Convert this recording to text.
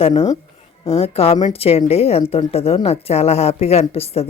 Comment చేయండి ఎంత ఉంటుందో, నాకు చాలా హ్యాపీగా అనిపిస్తుంది.